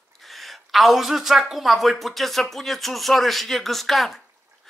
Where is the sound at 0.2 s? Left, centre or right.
Centre.